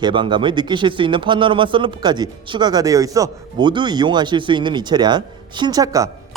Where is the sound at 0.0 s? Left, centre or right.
Centre.